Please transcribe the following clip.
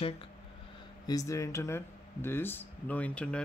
Check, is there internet? There is no internet.